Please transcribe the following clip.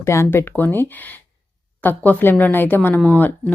Pan పెట్టుకొని తక్కువ ఫ్లేమ్లోనైతే మనము.